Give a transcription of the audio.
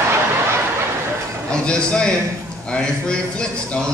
I'm just saying, I ain't Fred Flintstone.